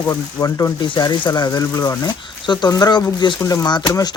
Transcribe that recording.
120 శారీస్ అలా అవైలబుల్గా ఉన్నాయి. సో తొందరగా బుక్ చేసుకుంటే మాత్రమే.